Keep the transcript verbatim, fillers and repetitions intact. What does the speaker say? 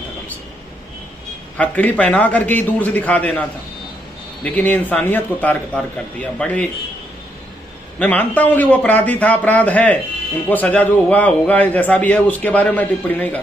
था, कम से कम हथकड़ी पहना करके ही दूर से दिखा देना था, लेकिन ये इंसानियत को तार तार कर दिया। बड़े, मैं मानता हूं कि वो अपराधी था, अपराध है, उनको सजा जो हुआ होगा जैसा भी है उसके बारे में टिप्पणी नहीं कर।